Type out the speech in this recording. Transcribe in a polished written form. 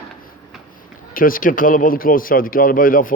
Keşke kalabalık olsaydık. Arabayla.